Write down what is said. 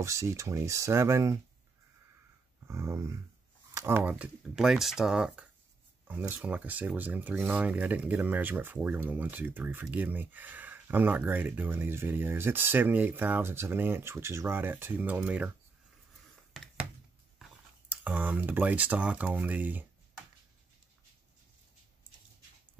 C27. Oh, I did blade stock on this one, like I said, was M390. I didn't get a measurement for you on the 123. Forgive me. I'm not great at doing these videos. It's 78 thousandths of an inch, which is right at 2 millimeter. The blade stock on the